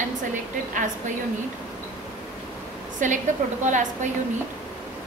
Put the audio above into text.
And select it as per your need. Select the protocol as per your need.